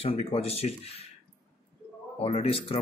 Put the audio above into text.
Because it is already scrubbed.